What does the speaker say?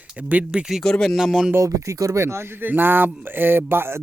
Bit বিক্রি করবেন না মনবাউ বিক্রি করবেন না?